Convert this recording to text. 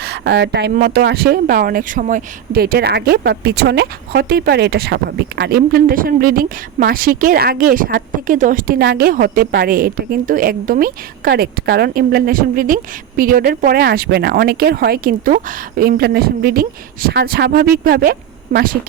Time মতো আসে বা অনেক সময় ডেটের আগে বা পিছনে হতেই পারে, এটা স্বাভাবিক। আর ইমপ্লান্টেশন ব্লিডিং মাসিকের আগে 7 থেকে 10 দিন আগে হতে পারে, এটা কিন্তু একদমই কারেক্ট, কারণ ইমপ্লান্টেশন ব্লিডিং পিরিয়ডের পরে আসবে না। অনেকের হয় কিন্তু ইমপ্লান্টেশন ব্লিডিং স্বাভাবিকভাবে মাসিক।